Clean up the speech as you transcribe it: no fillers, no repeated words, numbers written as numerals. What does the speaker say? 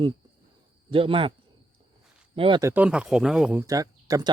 เยอะมาก ไม่ว่าแต่ต้นผักขมนะครับผมจะกำจัด